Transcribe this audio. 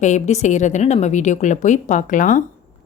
இப்போ எப்படி செய்கிறதுன்னு நம்ம வீடியோக்குள்ளே போய் பார்க்கலாம்.